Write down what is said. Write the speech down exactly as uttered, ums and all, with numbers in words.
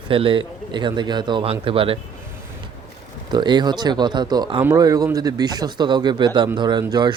ফেলে এখান থেকে হয়তো ভাঙতে পারে। তো এই হচ্ছে কথা। তো আমরাও এরকম যদি বিশ্বস্ত কাউকে পেতাম, ধরেন জয়।